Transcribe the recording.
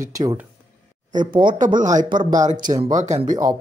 Altitude. A portable hyperbaric chamber can be